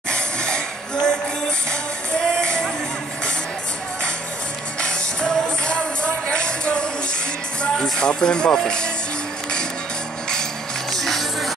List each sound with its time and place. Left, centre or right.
0.1 s a sound: centre
1.7 s music: centre
4.7 s music: centre
7.6 s speech: centre
10.9 s music: centre